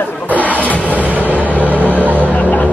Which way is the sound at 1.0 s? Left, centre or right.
Right.